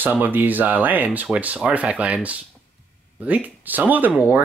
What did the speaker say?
Some of these lands, which artifact lands, I think some of them were.